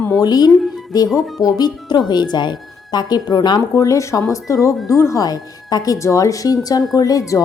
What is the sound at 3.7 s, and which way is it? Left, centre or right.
Speech, left.